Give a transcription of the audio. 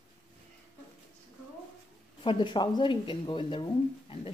For the trouser, you can go in the room and the